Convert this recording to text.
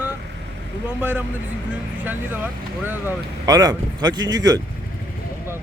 Kurban Bayramı'nda bizim köyümüzün şenliği de var. Oraya da davet. Anam kaçıncı gün? Vallahi.